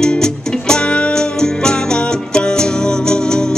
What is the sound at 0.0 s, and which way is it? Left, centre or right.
Music, centre.